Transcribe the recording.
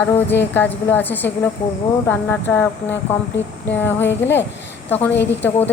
আরও যে কাজগুলো আছে সেগুলো করব। রান্নাটা কমপ্লিট হয়ে গেলে তখন এই দিকটা ওদের।